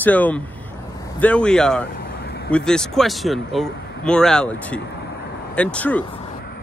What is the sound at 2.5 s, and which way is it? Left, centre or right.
Speech, centre.